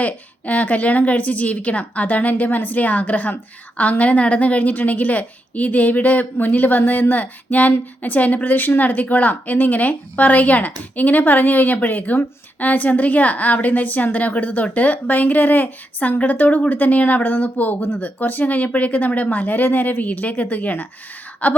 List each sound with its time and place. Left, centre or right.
0.0 s a woman's voice: left